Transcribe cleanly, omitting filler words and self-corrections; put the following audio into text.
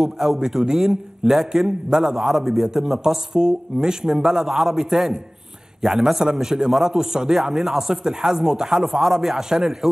أو بتدين، لكن بلد عربي بيتم قصفه مش من بلد عربي تاني. يعني مثلا مش الإمارات والسعودية عاملين عاصفة الحزم وتحالف عربي عشان.